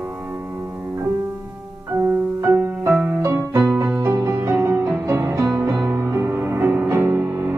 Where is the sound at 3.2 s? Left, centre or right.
Right.